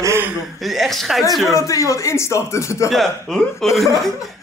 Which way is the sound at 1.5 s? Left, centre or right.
Left.